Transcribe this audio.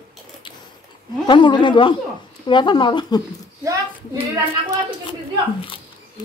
Kan mulutnya doang. Kelihatan malah. Ya, giliran aku bikin video.